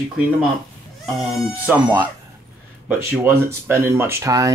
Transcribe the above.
She cleaned them up somewhat, but she wasn't spending much time.